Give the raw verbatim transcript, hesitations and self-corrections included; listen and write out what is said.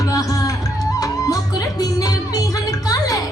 বাহার। মকর দিনে বিহান কালে।